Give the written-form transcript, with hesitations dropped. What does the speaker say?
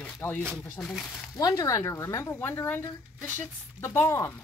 I'll use them for something. Wonder Under. Remember Wonder Under? This shit's the bomb.